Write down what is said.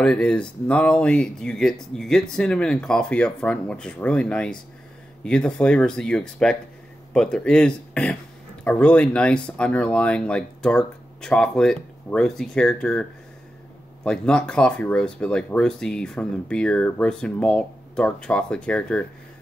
It is not only do you get cinnamon and coffee up front, which is really nice. You get the flavors that you expect, but there is a really nice underlying like dark chocolate roasty character, like not coffee roast, but like roasty from the beer, roasted malt, dark chocolate character.